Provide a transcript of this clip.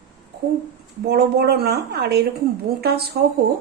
খুব বড় বড় না, আর এরকম বোঁটা সহ।